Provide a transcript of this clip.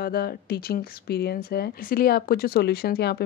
ज़्यादा teaching experience है, इसीलिए आपको जो सॉल्यूशंस यहाँ पे।